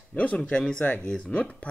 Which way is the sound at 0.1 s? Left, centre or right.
Left.